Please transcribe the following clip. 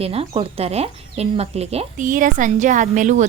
ಕೊಡ್ತಾರೆ ಹೆಣ್ಮಕ್ಳಿಗೆ. ತೀರಾ ಸಂಜೆ ಆದಮೇಲೂ.